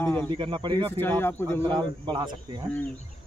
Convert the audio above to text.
जल्दी करना पड़ेगा, फिर आप अंतराल बढ़ा सकते हैं।